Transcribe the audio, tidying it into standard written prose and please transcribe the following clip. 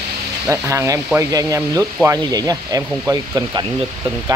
Đấy, hàng em quay cho anh em lướt qua như vậy nhá, em không quay cận cảnh được từng cái.